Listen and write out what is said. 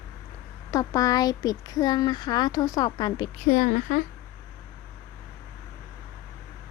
ต่อไปปิดเครื่องนะคะ ทดสอบการปิดเครื่องนะคะ